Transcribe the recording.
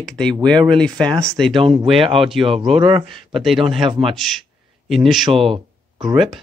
They wear really fast. They don't wear out your rotor, but they don't have much initial grip.